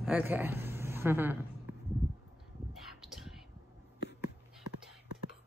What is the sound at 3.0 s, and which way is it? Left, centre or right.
Whispering, centre.